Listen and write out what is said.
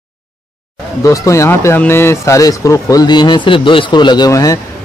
दोस्तों यहाँ पे हमने सारे स्क्रू खोल दिए हैं, सिर्फ 2 स्क्रू लगे हुए हैं।